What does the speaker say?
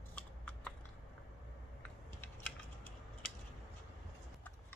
(no speech)